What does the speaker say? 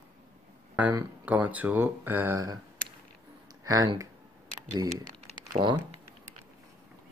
I'm going to hang the phone.